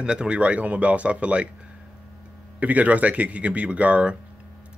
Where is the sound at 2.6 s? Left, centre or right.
Right.